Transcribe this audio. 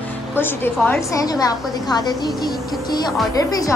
कुछ डिफ़ॉल्ट्स हैं जो मैं आपको दिखा देती हूँ कि क्योंकि ये ऑर्डर पे जा।